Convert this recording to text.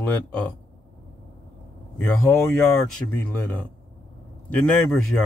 Lit up. Your whole yard should be lit up. Your neighbor's yard.